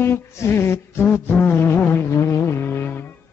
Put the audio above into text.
Situ.